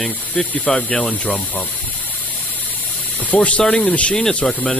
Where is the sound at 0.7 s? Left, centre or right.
Left.